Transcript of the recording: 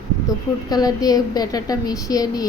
তো food colour দিয়ে ব্যাটারটা মিশিয়ে নিয়ে।